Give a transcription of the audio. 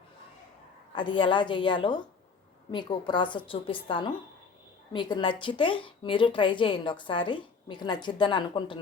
అది ఎలా చేయాలో మీకు ప్రాసెస్ చూపిస్తాను. మీకు నచ్చితే మీరు ట్రై చేయండి ఒకసారి, మీకు నచ్చిద్దని అనుకుంటున్నాను.